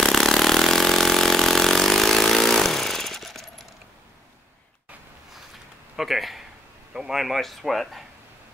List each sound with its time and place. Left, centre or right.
0.0 s vehicle: centre
5.9 s speech: centre